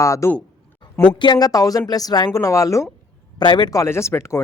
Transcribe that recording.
కాదు. ముఖ్యంగా 1000+ ర్యాంక్ ఉన్న వాళ్ళు ప్రైవేట్ కాలేజెస్ పెట్టుకోండి.